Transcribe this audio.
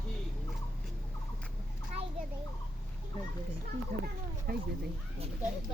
খাইয়ে দেই। কি খাবে? খাইয়ে দেই।